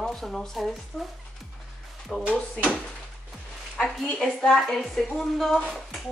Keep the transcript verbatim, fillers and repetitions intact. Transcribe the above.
O no usar esto. But we'll see. Aquí está el segundo.